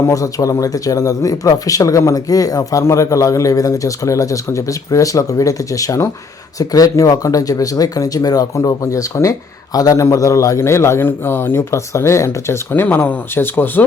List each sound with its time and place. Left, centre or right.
0.1 s speech: left
2.8 s speech: left
6.6 s speech: left
9.7 s a man's voice: left
10.6 s speech: left
11.7 s speech: left
12.7 s speech: left